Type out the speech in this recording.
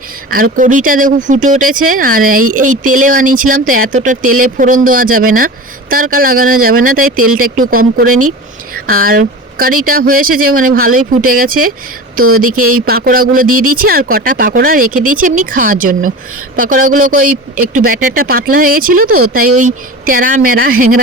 আর কড়িটা দেখো ফুটে উঠেছে। আর এই তেলে বানিয়েছিলাম, তো এতটা তেলে ফোড়ন দেওয়া যাবে না, তারকা লাগানো যাবে না, তাই তেলটা একটু কম করে নিই। আর কারিটা হয়ে এসেছে, মানে ভালোই ফুটে গেছে। তো এদিকে এই পাকোড়াগুলো দিয়ে দিয়েছি, আর কটা পাকোড়া রেখে দিয়েছি এমনি খাওয়ার জন্য। পাকোড়াগুলোকে ওই একটু ব্যাটারটা পাতলা হয়ে গেছিলো তো, তাই ওই টেরা মেরা হ্যাংরা।